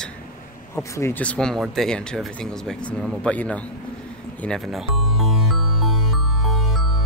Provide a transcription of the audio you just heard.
Hopefully just one more day until everything goes back to normal, but you know, you never know.